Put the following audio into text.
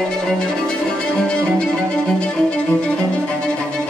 (no speech)